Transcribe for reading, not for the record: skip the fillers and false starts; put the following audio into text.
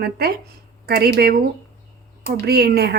ಮತ್ತು ಕರಿಬೇವು, ಕೊಬ್ಬರಿ ಎಣ್ಣೆ.